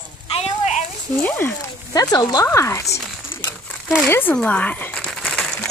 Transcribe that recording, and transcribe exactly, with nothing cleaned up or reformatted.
I know where every single Yeah, that's a lot. That is a lot.